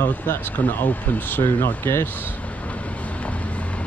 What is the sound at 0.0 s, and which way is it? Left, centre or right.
Speech, left.